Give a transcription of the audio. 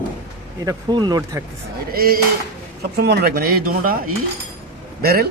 এটা full load থাকতেছে। এটা এই সবসময় মনে রাখবেন, এই দুটোটা ব্যারেল।